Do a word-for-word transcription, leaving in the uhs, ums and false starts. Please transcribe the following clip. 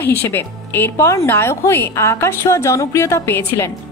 হিসেবে। এরপর নায়ক হয়ে আকাশ ছোঁয়া জনপ্রিয়তা পেয়েছিলেন।